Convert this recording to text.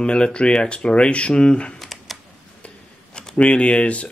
Military Exploration. Really is